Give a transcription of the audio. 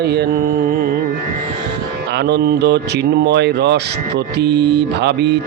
আনন্দ চিন্ময় রস প্রতিভাবিত।